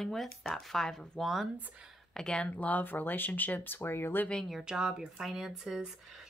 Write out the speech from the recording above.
With that Five of Wands. Again, love, relationships, where you're living, your job, your finances.